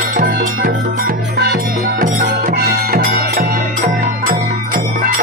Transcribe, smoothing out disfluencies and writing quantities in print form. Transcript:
(no speech)